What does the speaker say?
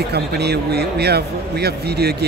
Company. We have video games.